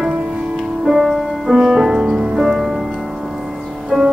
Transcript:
(no speech)